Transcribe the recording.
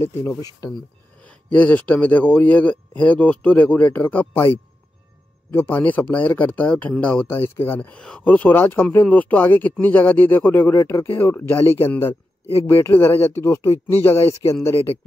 तीनों पिस्टन में ये सिस्टम है देखो। और ये है दोस्तों रेगुलेटर का पाइप जो पानी सप्लायर करता है और ठंडा होता है इसके कारण। और स्वराज कंपनी ने दोस्तों आगे कितनी जगह दी देखो रेगुलेटर के और जाली के अंदर एक बैटरी धरा जाती है दोस्तों, इतनी जगह इसके अंदर है।